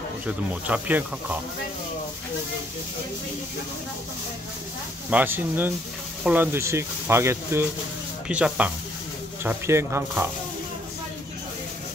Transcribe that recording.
어쨌든 뭐 자피엔칸카. 맛있는 폴란드식 바게트 피자빵 자피엔칸카.